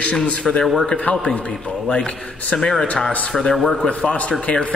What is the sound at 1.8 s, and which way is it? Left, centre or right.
Speech, left.